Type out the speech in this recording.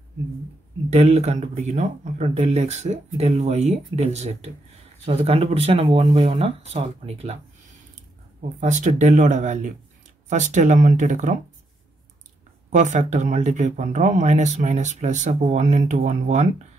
Del கண்டுபிடிக்கணும். அப்புறம் del x, del y, del z. So அது கண்டுபிடிச்சா நம்ம ஒன் பை ஒன்னாக சால்வ் பண்ணிக்கலாம். ஃபஸ்ட்டு டெல்லோட value, first element எடுக்கிறோம், கோஃபேக்டர் மல்டிப்ளை பண்ணுறோம், minus minus plus, அப்போ 1 into 1 1.